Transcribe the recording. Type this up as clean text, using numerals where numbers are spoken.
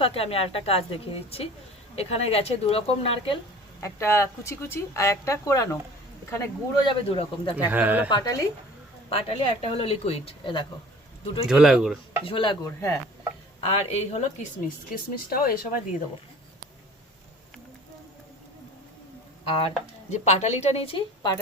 ফাঁকে আমি আরেকটা কাজ দেখিয়ে দিচ্ছি। এখানে গেছে দুরকম নারকেল, একটা কুচি কুচি আর একটা কোরানো। এখানে গুঁড়ো যাবে দুরকম, দেখো একটা হলো পাটালি পাটালি, আর একটা হলো লিকুইড। এ দেখো দুটোই ঝোলা গুড়, ঝোলা গুড়, হ্যাঁ। আর এই হলো কিশমিশ, কিশমিশটাও এই সময় দিয়ে দেবো। আর যে পাটালিটা নিয়েছি,